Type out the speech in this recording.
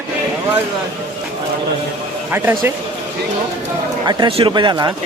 1800, 1800 रुपये झाला.